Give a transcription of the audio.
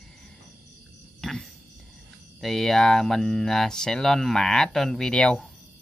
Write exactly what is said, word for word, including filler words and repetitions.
Thì à, mình sẽ lên mã trên video.